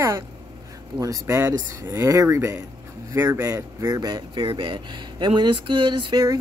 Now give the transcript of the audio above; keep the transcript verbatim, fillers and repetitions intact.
But when it's bad, it's very bad. Very bad, very bad, very bad. And when it's good, it's very